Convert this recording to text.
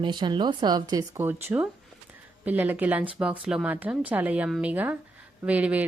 కాంబినేషన్లో సర్వ్ చేసుకోవచ్చు. పిల్లలకి లంచ్ బాక్స్లో మాత్రం చాలా యమ్మీగా వేడి వేడి.